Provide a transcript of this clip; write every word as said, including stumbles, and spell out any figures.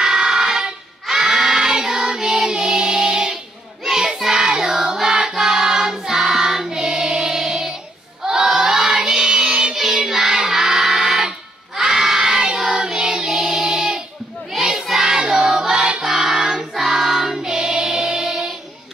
I do believe we shall overcome someday. Oh, deep in my heart, I do believe we shall overcome someday.